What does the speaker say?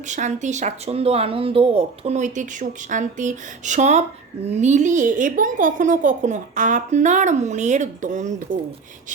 শান্তি, স্বাচ্ছন্দ্য, আনন্দ, অর্থনৈতিক সুখ শান্তি সব মিলিয়ে এবং কখনো কখনো আপনার মনের দ্বন্দ্ব।